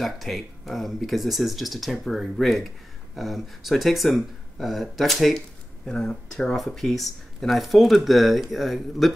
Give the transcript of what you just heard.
Duct tape, because this is just a temporary rig. So I take some duct tape and I tear off a piece, and I folded the